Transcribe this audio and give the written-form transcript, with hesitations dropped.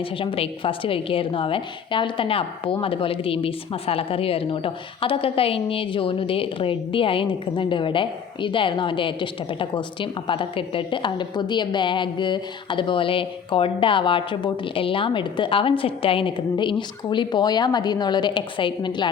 ശേഷം ബ്രേക്ക്ഫാസ്റ്റ് കഴിക്കുകയായിരുന്നു അവൻ. രാവിലെ തന്നെ അപ്പവും അതുപോലെ ഗ്രീൻ പീസ് മസാലക്കറിയുമായിരുന്നു കേട്ടോ. അതൊക്കെ കഴിഞ്ഞ് ജോനുദേ റെഡിയായി നിൽക്കുന്നുണ്ട് ഇവിടെ. ഇതായിരുന്നു അവന്റെ ഏറ്റവും ഇഷ്ടപ്പെട്ട കോസ്റ്റ്യൂം. അപ്പോൾ അതൊക്കെ ഇട്ടിട്ട് അവന്റെ പുതിയ ബാഗ്, അതുപോലെ കൊട, വാട്ടർ ബോട്ടിൽ എല്ലാം എടുത്ത് അവൻ സെറ്റായി നിൽക്കുന്നുണ്ട്. ഇനി സ്കൂളിൽ പോയാൽ മതി എന്നുള്ളൊരു എക്സൈറ്റ്മെൻറ്റിലാണ്.